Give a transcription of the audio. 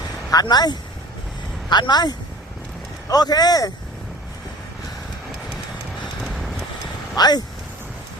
ทันไหม ทันไหม โอเค ไป